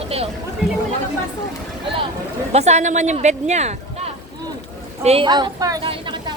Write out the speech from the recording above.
Basa naman yung bed niya. Si, oh.